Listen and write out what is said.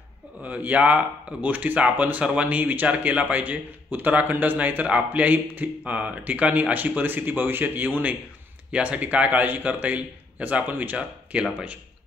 या गोष्टीचा आपण सर्वांनीही विचार केला पाहिजे. उत्तराखंडच नाही तर आपल्याही ठिकाणी अशी परिस्थिती भविष्यात येऊ नये यासाठी काय काळजी करता येईल याचा आपण विचार केला पाहिजे.